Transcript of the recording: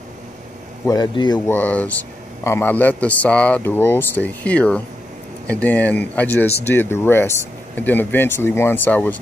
What I did was I let the sod, the roll stay here, and then I just did the rest. And then eventually, once I was